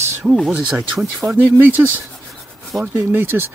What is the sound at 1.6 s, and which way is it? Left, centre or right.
Speech, right.